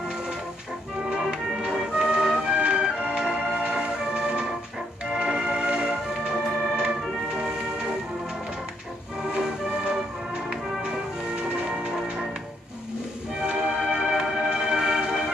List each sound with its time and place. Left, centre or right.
1.1 s music: centre
9.3 s music: right
13.4 s music: right